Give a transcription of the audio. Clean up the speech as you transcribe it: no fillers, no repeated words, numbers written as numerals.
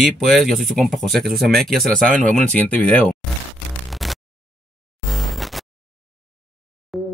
Y pues yo soy su compa José Jesús MX, ya se la saben, nos vemos en el siguiente video.